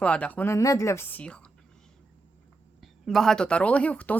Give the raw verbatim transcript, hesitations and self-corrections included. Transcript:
Розкладах вони не для всіх. Багато тарологів, хто